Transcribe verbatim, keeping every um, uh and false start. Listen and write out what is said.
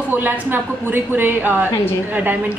Four lakhs में आपको पूरे पूरे हाँ जी। डायमंड।